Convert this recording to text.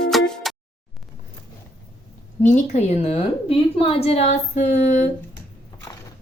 Minik Ayı'nın büyük macerası.